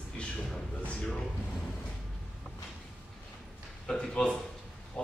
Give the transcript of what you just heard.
Issue number 0. But it was